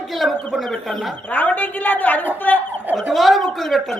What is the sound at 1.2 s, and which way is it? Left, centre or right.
A woman's voice, left.